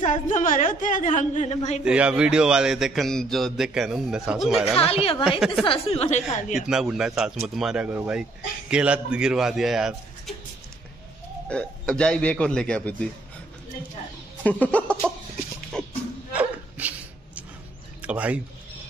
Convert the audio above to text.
सास ना मारे, तेरा ध्यान रहना भाई। या वीडियो वाले देखन जो देखा ना उनने सास मारा खा लिया भाई, सास मारे खा लिया। इतना बुंडा सास मत मारा करो भाई, केला गिरवा दिया यार। अब जाई एक और लेके आ प्रीति। भाई।